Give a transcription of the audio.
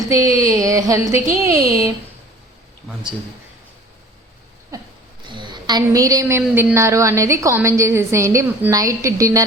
హెల్త్కి మంచిది. అండ్ మీరేమేమి తిన్నారు అనేది కామెంట్ చేసేసేయండి. Night dinner.